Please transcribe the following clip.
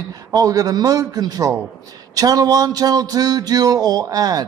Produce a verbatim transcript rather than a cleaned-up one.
Oh, we've got a mode control. Channel one, channel two, dual or add.